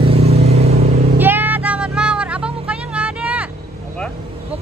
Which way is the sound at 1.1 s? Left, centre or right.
Centre.